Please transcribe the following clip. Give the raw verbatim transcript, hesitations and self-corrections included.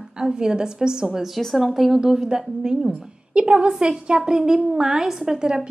a vida das pessoas. Disso eu não tenho dúvida nenhuma. E para você que quer aprender mais sobre a terapia